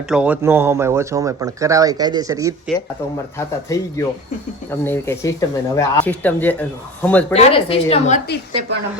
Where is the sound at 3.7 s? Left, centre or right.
Centre.